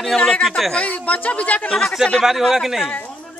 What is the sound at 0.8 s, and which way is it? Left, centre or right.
Speech, left.